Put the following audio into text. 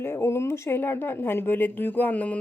Olumlu şeylerden hani böyle duygu anlamında.